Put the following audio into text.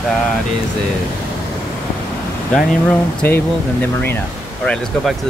That is the dining room, tables, and the marina. All right, let's go back to